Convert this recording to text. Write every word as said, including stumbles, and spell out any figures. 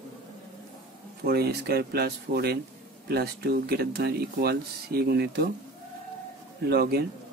four n square plus four n plus two greater than equal c গুণিত log N.